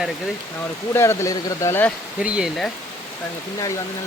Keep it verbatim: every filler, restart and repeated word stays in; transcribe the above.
இருக்குது. நான் ஒரு கூடாரத்தில் இருக்கிறதால தெரியல. பாருங்க, பின்னாடி வந்து.